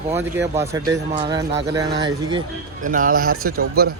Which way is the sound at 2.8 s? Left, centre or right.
Right.